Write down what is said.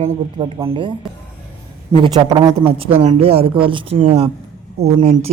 గుర్తుపెట్టుకోండి. మీకు చెప్పడం అయితే మర్చిపోయానండి. అరకు వ్యాలీ ఊరు నుంచి.